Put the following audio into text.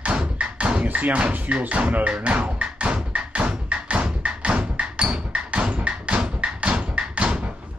You can see how much fuel's coming out of there now.